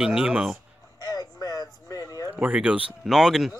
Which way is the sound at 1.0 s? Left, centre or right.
Left.